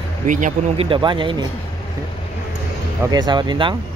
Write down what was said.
Duitnya pun mungkin udah banyak ini. Oke sahabat bintang.